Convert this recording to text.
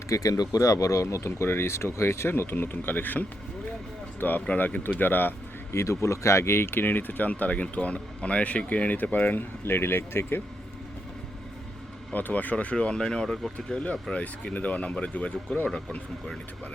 কে কেন্দ্র করে আবারও নতুন করে রিস্টক হয়েছে নতুন নতুন কালেকশন। তো আপনারা কিন্তু যারা ঈদ উপলক্ষে আগেই কিনে নিতে চান তারা কিন্তু অনায়াসেই কিনে নিতে পারেন লেডি লেক থেকে, অথবা সরাসরি অনলাইনে অর্ডার করতে চাইলে আপনারা স্ক্রিনে দেওয়া নাম্বারে যোগাযোগ করে অর্ডার কনফার্ম করে নিতে পারেন।